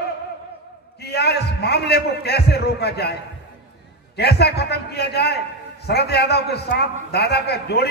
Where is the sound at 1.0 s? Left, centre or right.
Left.